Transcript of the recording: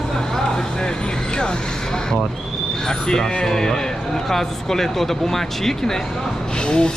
Se quiser vir aqui, ó. Ó, aqui é, no caso, os coletores da Baumatic, né? O